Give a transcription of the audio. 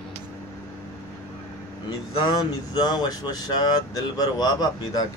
میزاں میزاں وش وشا دلبر وابا پیداک۔